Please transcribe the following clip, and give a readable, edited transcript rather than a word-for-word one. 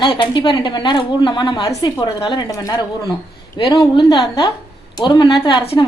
அது கண்டிப்பாக 2 மணி நேரம் ஊறணுமா? நம்ம அரிசி போடுறதுனால 2 மணி நேரம் ஊறணும். வெறும் உளுந்தாக இருந்தால் 1 மணி நேரத்தில் அரைச்சி நம்ம.